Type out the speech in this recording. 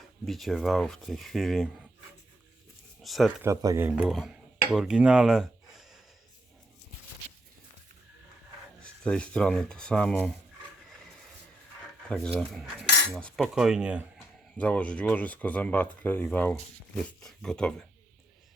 Bicie wału w tej chwili. Setka, tak jak było w oryginale. Z tej strony to samo. Także na spokojnie założyć łożysko, zębatkę i wał jest gotowy.